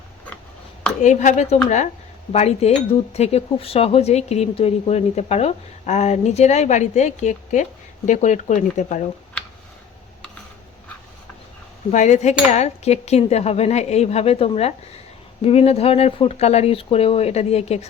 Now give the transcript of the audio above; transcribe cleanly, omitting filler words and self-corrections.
তো এইভাবে তোমরা বাড়িতে দুধ থেকে খুব সহজেই ক্রিম তৈরি করে নিতে পারো আর নিজেরাই বাড়িতে কেককে ডেকোরেট করে নিতে পারো। বাইরে থেকে আর কেক কিনতে হবে না। এইভাবে তোমরা বিভিন্ন ধরনের food colour use করেও এটা দিয়ে কেক।